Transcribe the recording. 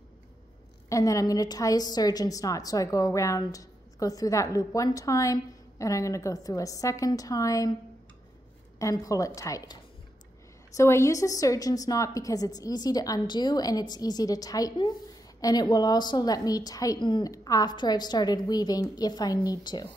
And then I'm going to tie a surgeon's knot. So I go around, go through that loop one time, and I'm going to go through a second time and pull it tight. So I use a surgeon's knot because it's easy to undo and it's easy to tighten, and it will also let me tighten after I've started weaving if I need to.